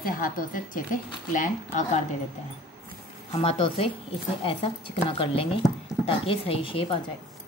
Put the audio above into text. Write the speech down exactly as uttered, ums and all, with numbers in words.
हाथों से अच्छे से प्लान आकार दे देते हैं। हम हाथों से इसे ऐसा चिकना कर लेंगे ताकि सही शेप आ जाए।